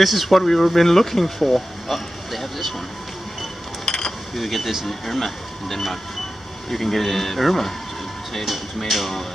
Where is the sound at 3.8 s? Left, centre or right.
Centre.